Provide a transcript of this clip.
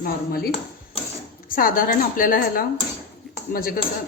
Normally. साधारण आपल्याला ह्याला म्हणजे कसं.